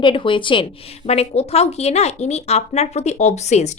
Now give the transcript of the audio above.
হয়েছেন, মানে কোথাও গিয়ে না ইনি আপনার প্রতি অবসেসড।